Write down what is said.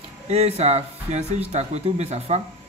Et sa fiancée juste à côté, ou bien sa femme.